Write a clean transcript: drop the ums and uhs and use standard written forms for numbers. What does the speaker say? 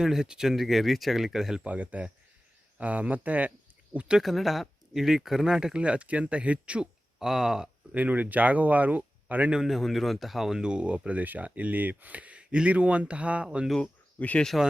ಹೆಚ್ಚು ಜನರಿಗೆ ರೀಚ್ ಆಗಲಿಕ್ಕೆ ಅದು ಹೆಲ್ಪ್ ಆಗುತ್ತೆ. ಮತ್ತು ಉತ್ತರ ಕನ್ನಡ ಇಡೀ ಕರ್ನಾಟಕದಲ್ಲೇ ಅತ್ಯಂತ ಹೆಚ್ಚು ಏನು ಹೇಳಿ ಜಾಗವಾರು ಅರಣ್ಯವನ್ನು ಹೊಂದಿರುವಂತಹ ಒಂದು ಪ್ರದೇಶ. ಇಲ್ಲಿರುವಂತಹ ಒಂದು ವಿಶೇಷ.